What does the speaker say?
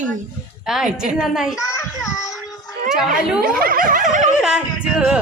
ആ, ഇച്ചിരി നന്നായി. ചാലു. അച്ചു.